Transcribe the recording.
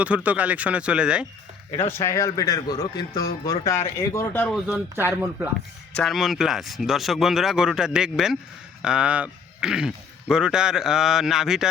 চতুর্থ কালেকশনে চলে যায়। এটাও শাহিওয়াল বেডের গরু, কিন্তু এই গরুটার ওজন 4 মণ প্লাস। 4 মণ প্লাস। দর্শক বন্ধুরা, গরুটা দেখবেন, গরুটার নাভিটা।